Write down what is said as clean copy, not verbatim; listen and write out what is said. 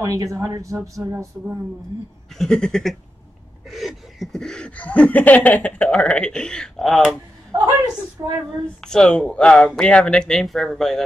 When he gets 100 subscribers. All right. 100 subscribers. So we have a nickname for everybody.